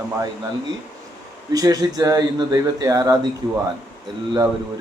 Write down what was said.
നൽകി. വിശേഷിച്ച് ഇന്ന് ദൈവത്തെ ആരാധിക്കുവാൻ എല്ലാവരും.